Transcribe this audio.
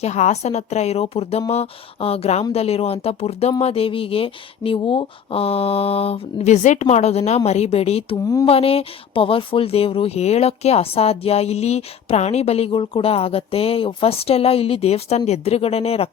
ಹಾಸನ ಹತ್ರ ಇರೋ ಪುರದಮ್ಮ ಗ್ರಾಮದಲ್ಲಿರುವಂಥ ಪುರದಮ್ಮ ದೇವಿಗೆ ನೀವು ವಿಸಿಟ್ ಮಾಡೋದನ್ನು ಮರಿಬೇಡಿ. ತುಂಬಾ ಪವರ್ಫುಲ್ ದೇವರು, ಹೇಳೋಕ್ಕೆ ಅಸಾಧ್ಯ. ಇಲ್ಲಿ ಪ್ರಾಣಿ ಬಲಿಗಳು ಕೂಡ ಆಗತ್ತೆ. ಫಸ್ಟ್ ಎಲ್ಲ ಇಲ್ಲಿ ದೇವಸ್ಥಾನದ ಎದುರುಗಡೆನೆ.